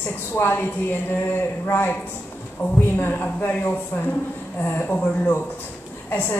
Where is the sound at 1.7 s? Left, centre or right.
Left.